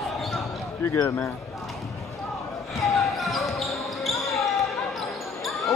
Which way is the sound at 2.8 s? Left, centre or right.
Centre.